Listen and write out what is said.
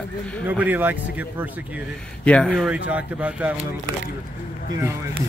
Nobody likes to get persecuted. Yeah. We already talked about that a little bit. You know, it's.